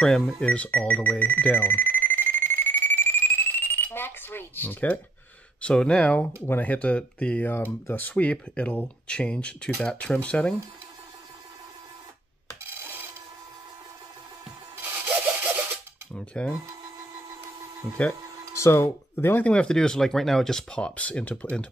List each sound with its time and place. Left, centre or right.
0.0 s speech: centre
0.5 s speech: left
1.2 s alarm: left
5.6 s speech: centre
7.4 s speech: left; by 10.5 s centre
14.8 s rub: right
16.1 s speech: centre
18.5 s speech: left
19.4 s speech: centre